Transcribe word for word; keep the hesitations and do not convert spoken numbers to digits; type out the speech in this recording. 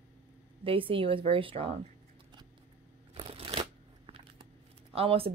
They see you as very strong. Almost a